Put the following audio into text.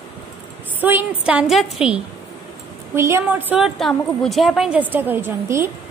So in stanza 3, William Wordsworth ଆମକୁ ବୁଝାଇବା ପାଇଁ ଚେଷ୍ଟା କରିଛନ୍ତି।